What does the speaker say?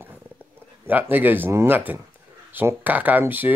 That nigga is nothing. Se yon kaka misye.